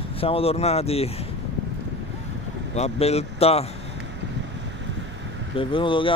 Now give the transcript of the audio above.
Siamo tornati. La beltà. Benvenuto.